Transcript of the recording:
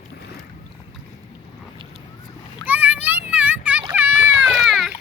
กำลังเล่นน้ำกันค่ะ